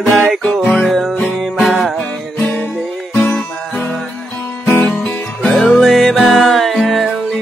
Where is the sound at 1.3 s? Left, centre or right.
Centre.